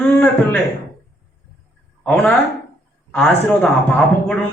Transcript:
పిల్లే, అవునా? ఆశీర్వాదం ఆ పాప కూడా.